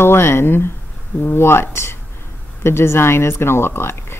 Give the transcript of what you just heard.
In what the design is going to look like.